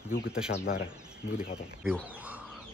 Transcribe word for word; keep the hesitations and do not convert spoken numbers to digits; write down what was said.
View कितना शानदार है, व्यू दिखाता हूँ व्यू।